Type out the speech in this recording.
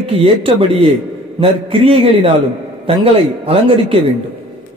ஏற்றபடியே நற்கிரியைகளினாலும் தங்களை அலங்கரிக்க வேண்டும்.